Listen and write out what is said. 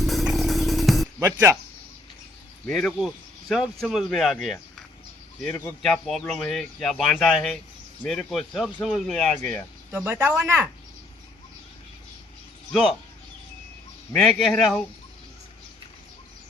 बच्चा, मेरे को सब समझ में आ गया। तेरे को क्या प्रॉब्लम है, क्या बांधा है, मेरे को सब समझ में आ गया। तो बताओ ना। जो मैं कह रहा हूँ।